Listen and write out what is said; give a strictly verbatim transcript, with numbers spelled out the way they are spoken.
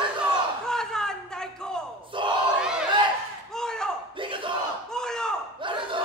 火山大行。それ。行くぞ。